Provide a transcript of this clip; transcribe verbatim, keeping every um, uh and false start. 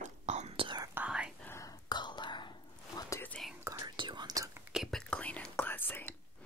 Under eye color. What do you think? Or do you want to keep it clean and classy?